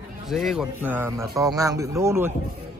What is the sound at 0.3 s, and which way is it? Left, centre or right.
A man's voice, centre.